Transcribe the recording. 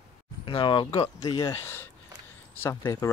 Now I've got the sandpaper.